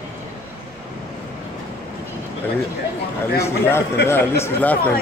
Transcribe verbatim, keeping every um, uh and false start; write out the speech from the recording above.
At least, at least she's laughing. Yeah, at least she's laughing.